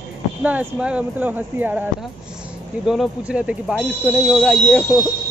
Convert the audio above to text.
इतना स्माइल मतलब हंसी आ रहा था कि दोनों पूछ रहे थे कि बारिश तो नहीं होगा ये हो।